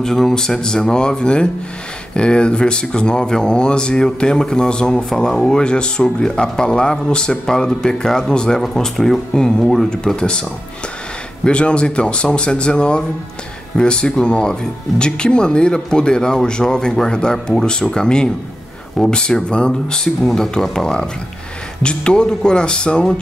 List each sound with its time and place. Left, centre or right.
0.0 s speech: centre
11.4 s speech: left